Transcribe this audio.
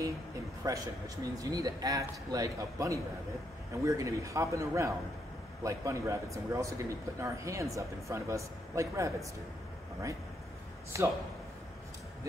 Impression, which means you need to act like a bunny rabbit, and we're going to be hopping around like bunny rabbits, and we're also going to be putting our hands up in front of us like rabbits do, all right? So,